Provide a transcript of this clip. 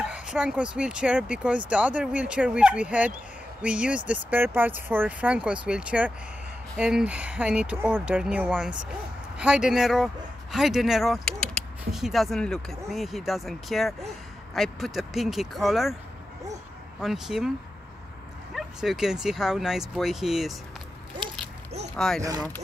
Franco's wheelchair because the other wheelchair which we had, we used the spare parts for Franco's wheelchair, and I need to order new ones. Hi Denero, hi Denero. He doesn't look at me, he doesn't care. I put a pinky collar on him so you can see how nice boy he is. I don't know.